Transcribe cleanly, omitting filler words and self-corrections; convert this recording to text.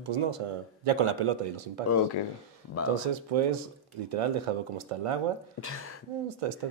Pues no, o sea, ya con la pelota y los impactos. Ok, va. Entonces, pues, literal, dejado como está el agua. Está.